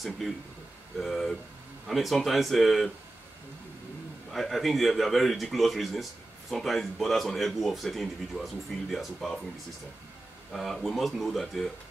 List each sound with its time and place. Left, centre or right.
0.2 s speech: centre
4.3 s speech: centre
10.5 s speech: centre